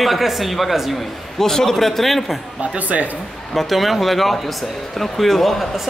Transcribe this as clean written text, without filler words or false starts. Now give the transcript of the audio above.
Tá crescendo devagarzinho aí. Gostou do pré-treino, pai? Bateu certo, né? Bateu mesmo? Legal? Bateu certo. Tranquilo. Porra, tá.